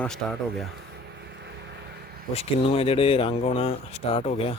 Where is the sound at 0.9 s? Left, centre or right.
Right.